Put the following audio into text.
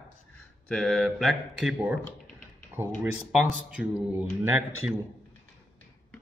The black keyboard corresponds to negative.